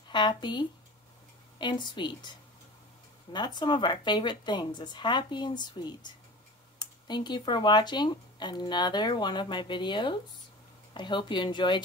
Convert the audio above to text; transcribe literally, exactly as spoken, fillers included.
Happy and sweet. And that's some of our favorite things, is happy and sweet. Thank you for watching another one of my videos. I hope you enjoyed.